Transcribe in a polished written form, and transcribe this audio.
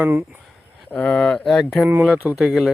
এক ভ্যান মূলা তুলতে গেলে।